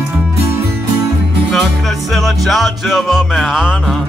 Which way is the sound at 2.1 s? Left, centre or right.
Centre.